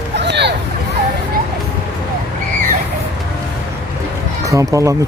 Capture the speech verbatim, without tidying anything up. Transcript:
Kampala.